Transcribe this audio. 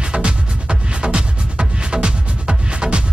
(no speech)